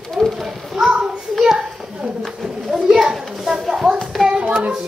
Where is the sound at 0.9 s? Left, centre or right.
Centre.